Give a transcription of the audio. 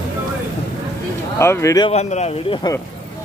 अब वीडियो बन रहा है, वीडियो।